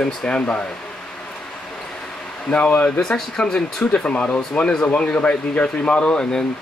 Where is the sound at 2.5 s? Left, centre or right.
Left.